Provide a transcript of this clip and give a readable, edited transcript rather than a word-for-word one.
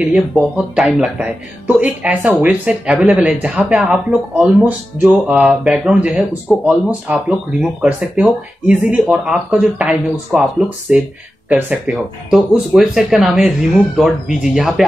लिए बहुत टाइम लगता है। तो एक ऐसा वेबसाइट अवेलेबल है जहां पे आप लोग ऑलमोस्ट जो बैकग्राउंड जो है उसको ऑलमोस्ट आप लोग रिमूव कर सकते हो इजीली और आपका जो टाइम है उसको आप लोग सेव कर सकते हो। तो उस वेबसाइट का नाम है remove.bg। यहाँ पे